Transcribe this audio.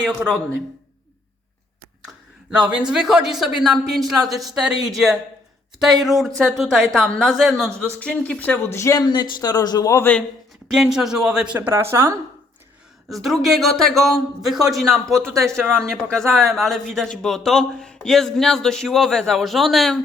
I ochronny. No więc wychodzi sobie nam 5 razy 4 idzie w tej rurce tutaj tam na zewnątrz do skrzynki, przewód ziemny, czterożyłowy, pięciożyłowy, przepraszam. Z drugiego tego wychodzi nam, po tutaj jeszcze wam nie pokazałem, ale widać było to, jest gniazdo siłowe założone.